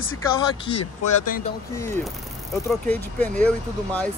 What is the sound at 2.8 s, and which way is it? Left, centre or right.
Speech, centre.